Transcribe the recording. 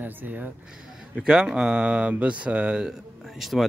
Narsa yo'q. Ukam, biz ijtimoiy.